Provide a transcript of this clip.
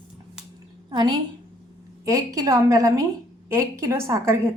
आणि 1 किलो आंब्याला मी 1 किलो साखर घेतली.